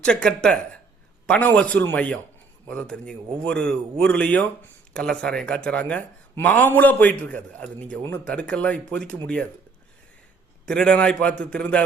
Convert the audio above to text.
உச்சக்கட்ட பண வசூல் மையம். முதல் தெரிஞ்சுங்க, ஒவ்வொரு ஊர்லேயும் கள்ளசாராயம் காய்ச்சறாங்க, மாமூலாக போயிட்டுருக்காது. அது நீங்கள் ஒன்றும் தடுக்கலாம் இப்போதைக்கு முடியாது. திருடனாய் பார்த்து திருந்தா.